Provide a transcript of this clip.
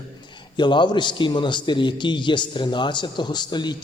І Лаврівський монастир, який є з 13 століття.